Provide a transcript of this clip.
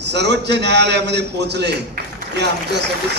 सर्वोच्च न्यायालयामध्ये पोहोचले, हे आमच्यासाठी.